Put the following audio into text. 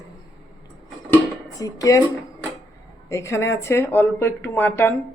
Chicken, এখানে আছে অল্প একটু মাটন।